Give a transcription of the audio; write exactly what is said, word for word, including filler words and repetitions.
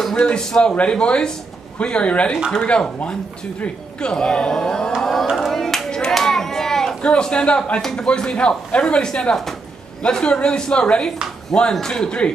Really slow. Ready, boys? Hui, are you ready? Here we go. One, two, three. Go. Dragons. Girls, stand up. I think the boys need help. Everybody stand up. Let's do it really slow. Ready? One, two, three.